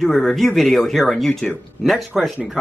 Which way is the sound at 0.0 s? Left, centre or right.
Centre.